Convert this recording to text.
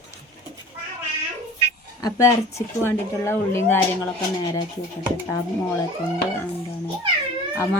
അപ്പോൾ ഇറച്ചിക്ക് വേണ്ടിയിട്ടുള്ള ഉള്ളിയും കാര്യങ്ങളൊക്കെ നേരാക്കി വെക്കട്ടെ. ആ മോളെ കൊണ്ട് എന്താണ്.